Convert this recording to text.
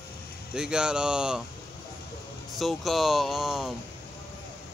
They got so-called.